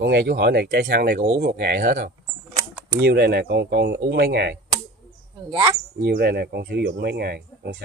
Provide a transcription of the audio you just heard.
Con nghe chú hỏi này, chai xăng này con uống một ngày hết không? Nhiêu đây nè, con uống mấy ngày? Dạ. Nhiêu đây nè, con sử dụng mấy ngày? Con.